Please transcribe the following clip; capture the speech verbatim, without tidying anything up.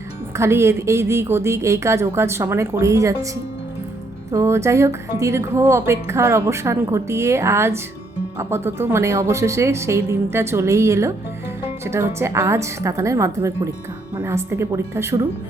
খালি এই দিক ওদিক, এই কাজ ও কাজ সমানে করেই যাচ্ছি। তো যাই হোক, দীর্ঘ অপেক্ষার অবসান ঘটিয়ে আজ আপাতত মানে অবশেষে সেই দিনটা চলেই এলো। সেটা হচ্ছে আজ তাতানের মাধ্যমিক পরীক্ষা, মানে আজ থেকে পরীক্ষা শুরু।